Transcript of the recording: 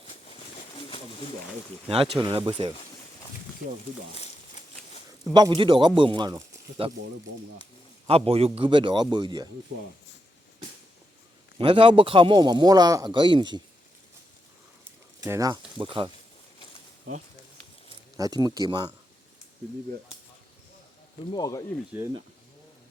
Nya ceu nawq nae beusaef-eu. Bar pu jir dawq gar beu mq nga nawq. Arbawq yawgui bae dawq gar beu jeq. Ngaq-aer taq beuka mawr-eu maqmawr lar aqgar ir maqsiq. Naeq nar beuka. Ngaq tir meuq kef ma.